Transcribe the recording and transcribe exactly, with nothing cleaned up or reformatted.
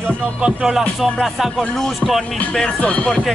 Yo no controlo las sombras, hago luz con mis versos, porque